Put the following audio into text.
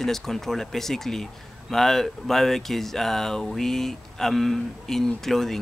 Business controller. Basically, my work is I'm in clothing.